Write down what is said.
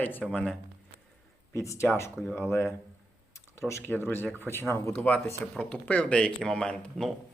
У мене під стяжкою, але трошки я, друзі, як починав будуватися, протупив деякі моменти. Ну,